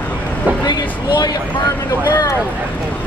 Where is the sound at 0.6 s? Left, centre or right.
Left.